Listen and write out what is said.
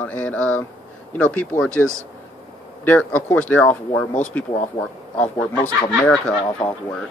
And you know, people are just, they're, of course, they're off work. Most people are off work. Most of America are off work.